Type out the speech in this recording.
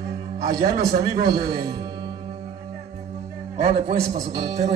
Allá los amigos de... Órale pues, pa' su carretero.